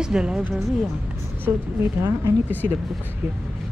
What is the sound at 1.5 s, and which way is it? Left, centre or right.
Speech, right.